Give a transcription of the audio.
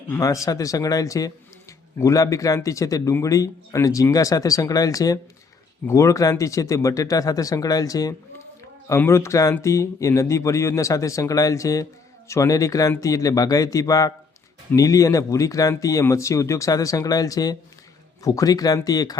માંસ સાથે સંકળાયેલ છે. ગુલાબી ક્રાંતિ છે તે ડુંગળી અને ઝીંગા સાથે સંકળાયેલ છે. ગોળ ક્રાંતિ છે તે બટેટા સાથે સંકળાયેલ છે. અમૃત ક્રાંતિ એ નદી પરિયોજના સાથે સંકળાયેલ છે. સોનેરી ક્રાંતિ એટલે બાગાયતી પાક. નીલી અને ભૂરી ક્રાંતિ એ મત્સ્ય ઉદ્યોગ સાથે સંકળાયેલ છે. ભૂખરી ક્રાંતિ એ